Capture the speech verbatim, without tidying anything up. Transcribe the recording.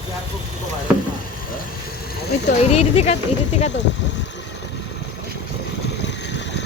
ওই তো, এটা এটা থেকে এটা থেকে তো।